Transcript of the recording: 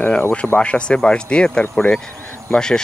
অবশ্য বাঁশ আছে, বাঁশ দিয়ে তারপরে বাঁশের।